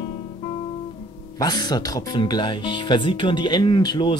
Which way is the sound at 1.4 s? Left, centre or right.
Centre.